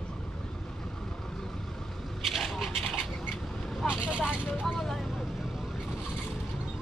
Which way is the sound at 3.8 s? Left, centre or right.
Right.